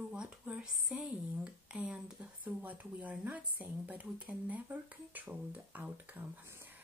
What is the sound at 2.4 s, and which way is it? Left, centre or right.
Speech, right.